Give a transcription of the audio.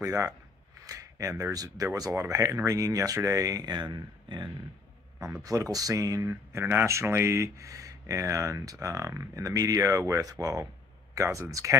That. And there was a lot of hand wringing yesterday and on the political scene internationally and in the media with, well, Gazans can